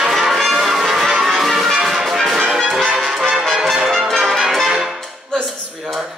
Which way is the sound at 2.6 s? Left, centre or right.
Centre.